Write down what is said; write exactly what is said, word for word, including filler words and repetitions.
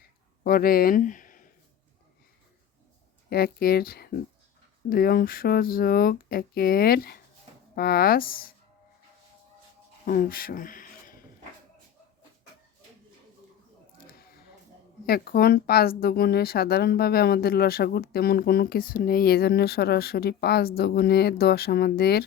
করেন একের দুই অংশ যোগ একের পাঁচ অংশ। এখন পাঁচ দুগুণে সাধারণভাবে আমাদের লসাগুর তেমন কোনো কিছু নেই, এজন্য সরাসরি পাঁচ দুগুণে দশ আমাদের।